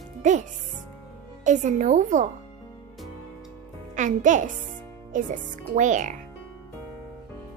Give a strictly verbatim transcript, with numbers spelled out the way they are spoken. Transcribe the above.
This is an oval. And this is a square.